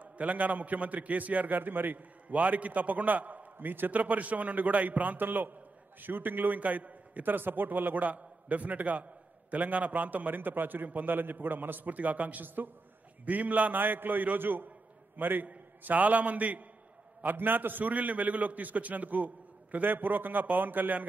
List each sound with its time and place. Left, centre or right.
0.0 s a man's voice: right